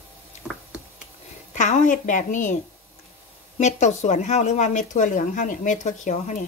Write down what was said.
ถ้าเฮาเฮ็ดแบบนี้ เม็ดเต้าส่วนเฮาหรือว่าเม็ดถั่วเหลืองเฮาเนี่ย เม็ดถั่วเขียวเฮาเนี่ย